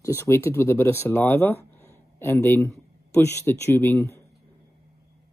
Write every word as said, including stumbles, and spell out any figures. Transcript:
Just wet it with a bit of saliva and then push the tubing.